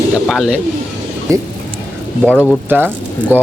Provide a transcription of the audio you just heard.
এটা পালে। বড় ভুট্টা, গম।